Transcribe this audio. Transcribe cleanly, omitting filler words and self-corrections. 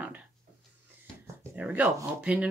There we go, all pinned and